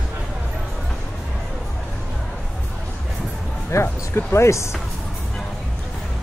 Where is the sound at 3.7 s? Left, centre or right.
Left.